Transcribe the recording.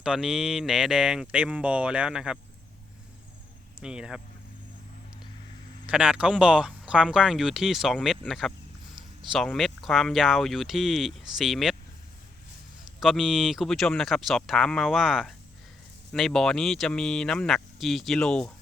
ตอนนี้แหนแดงเต็มบ่อแล้วนะครับ นี่นะครับ ขนาดของบ่อความกว้างอยู่ที่ 2 เมตรนะครับ 2 เมตร ความยาวอยู่ที่ 4 เมตร ก็มีคุณผู้ชมนะครับสอบถามมาว่า ในบ่อนี้จะมีน้ำหนักกี่กิโล